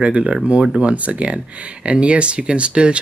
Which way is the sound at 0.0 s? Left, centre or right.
Right.